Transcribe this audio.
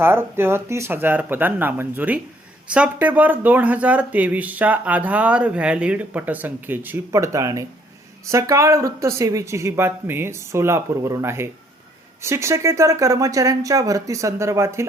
33,000 पदांना मंजुरी. सप्टेंबर 2023च्या आधार व्हॅलिड पटसंख्येची पडताळणी. सकाळ वृत्तसेवेची ही बातमी सोलापूरवरून आहे. शिक्षकेतर कर्मचाऱ्यांच्या भरती संदर्भातील.